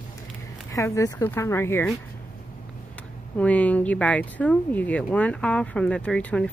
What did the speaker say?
Have this coupon right here. When you buy two, you get one off from the $3.25.